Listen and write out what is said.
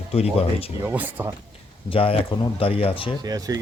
তৈরি করা হয়েছিল, অবস্থা, যা এখনও দাঁড়িয়ে আছে।